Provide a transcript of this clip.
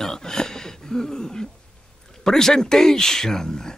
Presentation.